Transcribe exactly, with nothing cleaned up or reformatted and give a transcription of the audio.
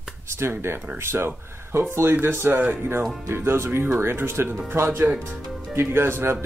steering dampener. So hopefully this, uh, you know, those of you who are interested in the project, give you guys an update.